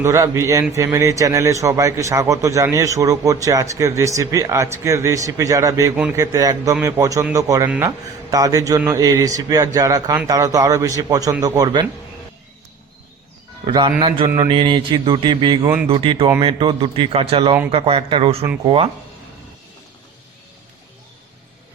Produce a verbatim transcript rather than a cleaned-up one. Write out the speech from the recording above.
বন্ধুরা, BN family চ্যানেলে সবাইকে স্বাগত জানিয়ে শুরু করছি আজকের রেসিপি। আজকের রেসিপি যারা বেগুন খেতে একদমই পছন্দ করেন না তাদের জন্য এই রেসিপি, আর যারা খান তারা তো আরও বেশি পছন্দ করবেন। রান্নার জন্য নিয়ে নিয়েছি দুটি বেগুন, দুটি টমেটো, দুটি কাঁচা লঙ্কা, কয়েকটা রসুন কোয়া।